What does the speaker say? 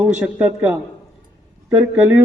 होऊ शकतात का? तर कलियुग.